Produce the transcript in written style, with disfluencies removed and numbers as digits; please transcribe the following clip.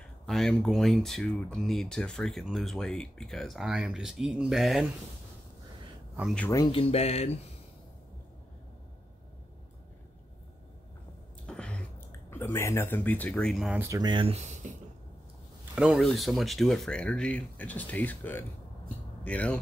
I am going to need to freaking lose weight because I am just eating bad. I'm drinking bad. But man, nothing beats a green Monster, man. I don't really so much do it for energy. It just tastes good, you know?